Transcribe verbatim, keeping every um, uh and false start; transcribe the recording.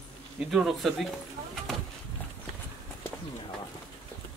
इधर रुखसती।